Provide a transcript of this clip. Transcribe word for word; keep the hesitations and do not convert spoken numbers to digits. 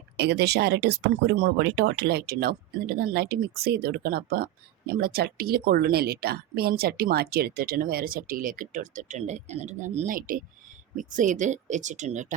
ഏകദേശം അര ടീസ്പൂൺ കുരുമുളക് പൊടി ടോട്ടലായിട്ടുണ്ടാവും. എന്നിട്ട് നന്നായിട്ട് മിക്സ് ചെയ്ത് കൊടുക്കണം. അപ്പോൾ നമ്മളെ ചട്ടിയിൽ കൊള്ളണില്ല കേട്ടോ. അപ്പോൾ ഞാൻ ചട്ടി മാറ്റിയെടുത്തിട്ടുണ്ട്, വേറെ ചട്ടിയിലേക്ക് ഇട്ട് കൊടുത്തിട്ടുണ്ട്. എന്നിട്ട് നന്നായിട്ട് മിക്സ് ചെയ്ത് വെച്ചിട്ടുണ്ട് കേട്ടോ.